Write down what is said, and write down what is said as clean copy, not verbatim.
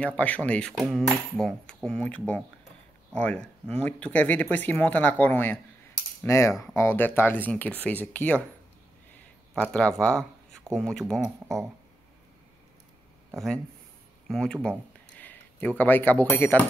Me apaixonei, ficou muito bom, ficou muito bom. Olha, muito. Tu quer ver depois que monta na coronha, né? Ó, o detalhezinho que ele fez aqui, ó, pra travar, ficou muito bom, ó. Tá vendo? Muito bom. Eu acabei com a boca aqui tá.